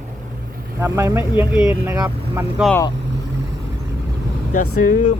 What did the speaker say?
ทำไมไม่เอียงเอ็นนะครับ มันก็ จะซื้อ